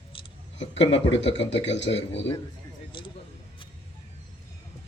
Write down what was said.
ಹಕ್ಕನ್ನು ಪಡಿತಕ್ಕಂಥ ಕೆಲಸ ಇರ್ಬೋದು.